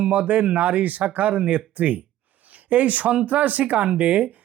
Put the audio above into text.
মোহাম্মদের নারী শাখার নেত্রী। এই সন্ত্রাসী কাণ্ডে